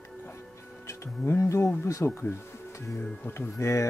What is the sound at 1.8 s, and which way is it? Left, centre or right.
Speech, left.